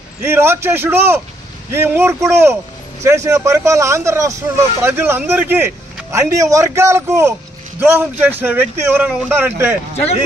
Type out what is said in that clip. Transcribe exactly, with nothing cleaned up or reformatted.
ఈ రాక్షసుడు, ఈ మూర్ఖుడు చేసిన పరిపాలన ఆంధ్ర రాష్ట్రంలో ప్రజలందరికీ అన్ని వర్గాలకు ద్రోహం చేసే వ్యక్తి ఎవరైనా ఉండాలంటే.